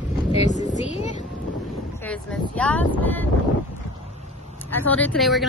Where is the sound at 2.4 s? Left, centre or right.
Centre.